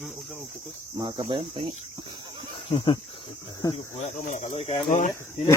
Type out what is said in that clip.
Mga kabayan, pangi. Wala ka mga kaloy kaya.